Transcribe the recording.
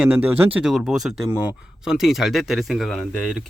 했는데요. 전체적으로 보았을 때 뭐 썬팅이 잘 됐다 이렇게 생각하는데 이렇게.